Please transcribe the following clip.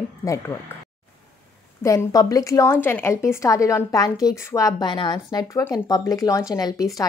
Network. Then public launch and LP started on PancakeSwap Binance Network, and public launch and LP started.